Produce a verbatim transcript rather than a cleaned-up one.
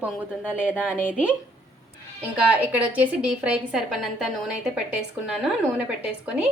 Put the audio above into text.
పొంగుతుందా లేదా అనేది. ఇంకా ఇక్కడ వచ్చేసి డీప్ ఫ్రైకి సరిపడినంత నూనె అయితే పెట్టేసుకున్నాను. నూనె పెట్టేసుకొని.